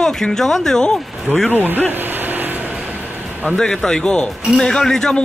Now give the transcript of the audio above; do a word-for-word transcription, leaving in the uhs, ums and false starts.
굉장한데요? 여유로운데? 안되겠다 이거. 메갈리자몽.